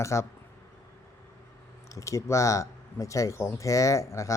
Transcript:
นะครับ ก็คิดว่าไม่ใช่ของแท้นะครับ